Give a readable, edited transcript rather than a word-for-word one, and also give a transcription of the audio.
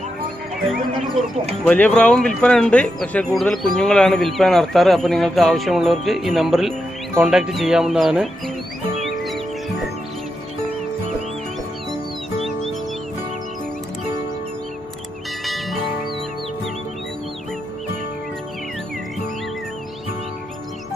വലിയ പ്രാവും വിൽപ്പന ഉണ്ട്, പക്ഷെ കൂടുതൽ കുഞ്ഞുങ്ങളാണ് വിൽപ്പന നടത്താറ്. അപ്പോൾ നിങ്ങൾക്ക് ആവശ്യമുള്ളവർക്ക് ഈ നമ്പറിൽ കോൺടാക്റ്റ് ചെയ്യാവുന്നതാണ്.